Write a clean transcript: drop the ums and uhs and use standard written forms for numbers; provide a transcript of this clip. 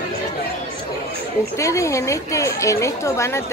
Ustedes en esto van a